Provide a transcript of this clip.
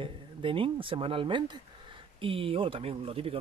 de neem semanalmente. Y bueno, también lo típico,